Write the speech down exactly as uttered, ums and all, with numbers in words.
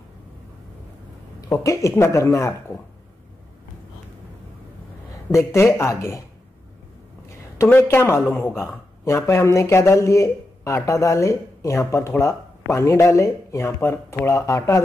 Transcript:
Okay, इतना करना है आपको। देखते हैं आगे तुम्हें क्या मालूम होगा। यहाँ पर हमने क्या डाल दिए, आटा डाले, यहाँ पर थोड़ा पानी डाले, यहाँ पर थोड़ा आटा।